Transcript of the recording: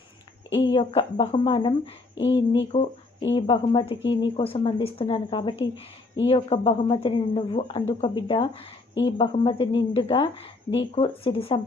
ఈ యొక్క బహుమానం ఈ నీకు ఈ బహుమతికి నీకోసం అందిస్తున్నాను కాబట్టి ఈ యొక్క బహుమతిని నువ్వు అందుకో బిడ్డ. ఈ బహుమతి నిండుగా నీకు సిరి.